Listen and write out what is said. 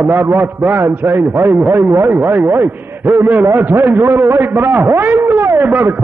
And I'd watch Brian change, whang, whang, whang, whang, whang. Amen. I changed a little late, but I whanged away, Brother.